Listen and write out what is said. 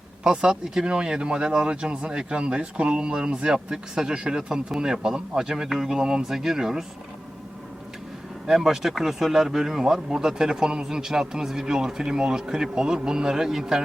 Passat 2017 model aracımızın ekranındayız. Kurulumlarımızı yaptık. Kısaca şöyle tanıtımını yapalım. ACMD uygulamamıza giriyoruz. En başta klasörler bölümü var. Burada telefonumuzun içine attığımız video olur, film olur, klip olur. Bunları internet